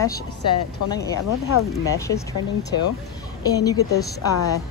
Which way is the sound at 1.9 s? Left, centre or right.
Centre.